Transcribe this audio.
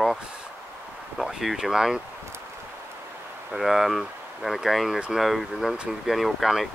Not a huge amount, but then again, there doesn't seem to be any organic.